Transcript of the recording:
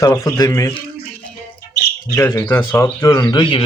Tarafı demir. Gerçekten saat göründüğü gibi.